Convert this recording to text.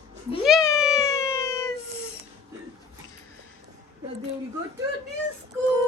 Yes! So they will go to new school.